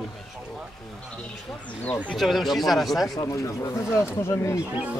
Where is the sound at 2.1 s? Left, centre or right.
Centre.